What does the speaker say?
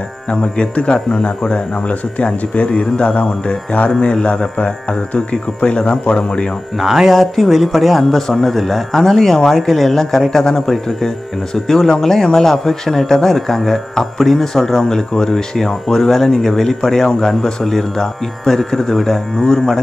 நம்ம கெத்து காட்டணும்னா கூட நம்மளை சுத்தி 5 பேர் இருந்தாதான் உண்டு. யாருமே இல்லாதப்ப அதை தூக்கி குப்பையில தான் போட முடியும். நான் யார்ட்டையும் வெளிப்படையா அன்பை சொன்னதில்லை, ஆனாலும் என் வாழ்க்கையில எல்லாம் கரெக்டா தானே போயிட்டு இருக்கு, என்னை சுத்தி உள்ளவங்களாம் என் மேல அஃபெக்ஷனேட்டா தான் இருக்காங்க அப்படின்னு சொல்றவங்களுக்கு ஒரு விஷயம், ஒருவேளை நீங்க வெளிப்படையா உங்க அன்பை சொல்லியிருந்தா இப்ப இருக்கிறத விட 100 மடங்கு.